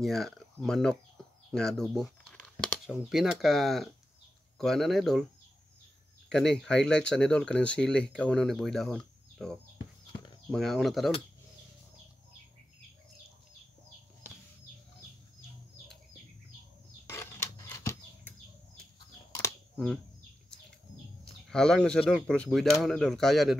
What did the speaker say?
Nya manok nga adobo. So ang pinaka kuan na idol kani highlights ani idol kaning sili kauno ni Boy Dahon. So mga una ta dol. Halang na sa dol pero sa Boy Dahon idol kaya ni.